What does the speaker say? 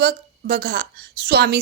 बघा. स्वामी.